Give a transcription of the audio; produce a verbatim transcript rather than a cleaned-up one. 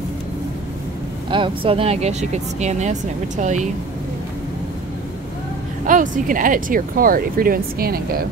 Oh, so then I guess you could scan this and it would tell you. Oh, so you can add it to your cart if you're doing scan and go.